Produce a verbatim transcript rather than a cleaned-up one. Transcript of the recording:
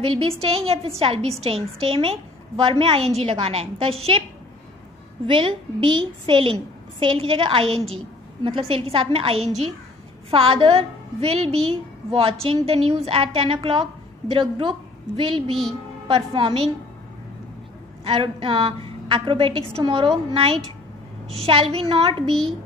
Will be staying या फिर shall be staying. Stay में verb में I N G लगाना है। The ship will be sailing, sail की जगह I N G, मतलब cell के साथ में I N G. Father will be watching the news at ten o'clock. The group will be performing acrobatics tomorrow night. Shall we not be.